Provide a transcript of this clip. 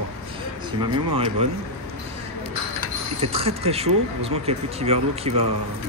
Si ma mémoire est bonne. Il fait très très chaud. Heureusement qu'il y a le petit verre d'eau qui va.